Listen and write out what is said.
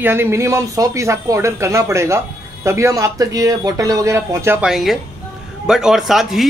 यानी minimum 100 piece आपको order करना पड़ेगा, तभी हम आप तक ये बॉटल वगैरह पहुंचा पाएंगे। बट और साथ ही।